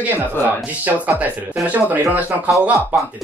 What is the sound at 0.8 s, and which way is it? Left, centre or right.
Speech, centre.